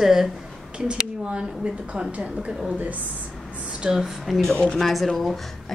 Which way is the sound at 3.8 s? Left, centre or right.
Right.